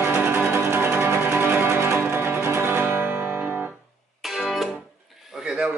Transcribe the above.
Okay, now we